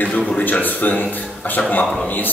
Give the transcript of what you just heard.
Duhul lui cel Sfânt, așa cum a promis.